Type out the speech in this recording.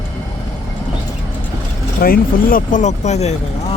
Train full ಅಪ್ಪಲ್ಲಿ ಹೋಗ್ತಾ ಇದೆ ಇವಾಗ.